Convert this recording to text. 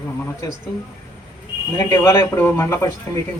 మనం చేస్తూ, ఎందుకంటే ఇవాళ ఇప్పుడు మండల పరిషత్ మీటింగ్.